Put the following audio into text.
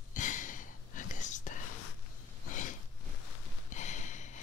ハグしたい。